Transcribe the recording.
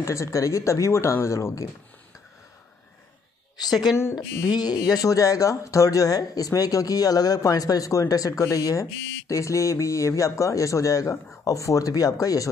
Intersect करेगी तभी वो ट्रांसवर्सल होगी। सेकंड भी यस हो जाएगा। थर्ड जो है इसमें क्योंकि अलग अलग पॉइंट्स पर इसको इंटरसेक्ट कर रही है तो इसलिए ये भी आपका यस हो जाएगा और फोर्थ भी आपका यस हो।